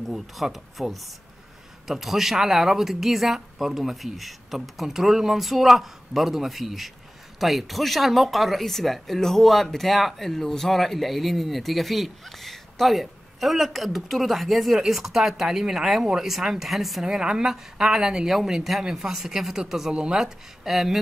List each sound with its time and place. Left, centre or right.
0.0 s speech: centre
17.0 s a woman's voice: centre
19.9 s speech: centre
20.2 s a woman's voice: centre